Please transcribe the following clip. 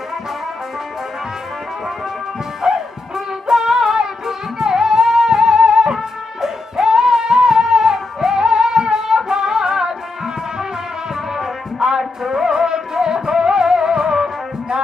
বিজয় বিনে আর তো কেহ।